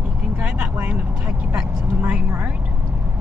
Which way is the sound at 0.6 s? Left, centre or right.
Right.